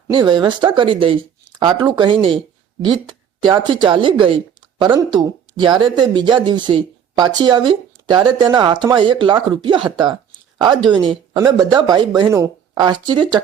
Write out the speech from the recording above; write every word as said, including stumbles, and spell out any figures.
વ્યવસ્થા કરી દઈશ. આટલું કહીને ગીત ત્યાંથી ચાલી ગઈ. પરંતુ જ્યારે તે બીજા દિવસે પાછી આવી ત્યારે તેના હાથમાં એક લાખ રૂપિયા હતા. આ જોઈને અમે બધા ભાઈ બહેનો આશ્ચર્ય.